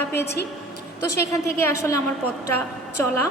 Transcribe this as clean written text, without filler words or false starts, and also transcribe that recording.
পেয়েছি। তো সেখান থেকে আসলে আমার পথটা চলা।